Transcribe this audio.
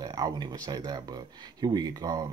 I wouldn't even say that, but here we go.